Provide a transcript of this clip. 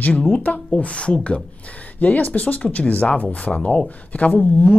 De luta ou fuga. E aí as pessoas que utilizavam o Franol ficavam